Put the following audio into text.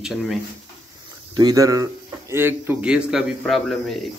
Kitchen में। तो इधर एक तो गैस का भी प्रॉब्लम है।